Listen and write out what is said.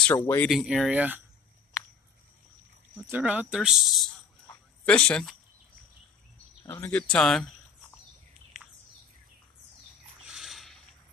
Their wading area. But they're out there fishing, having a good time.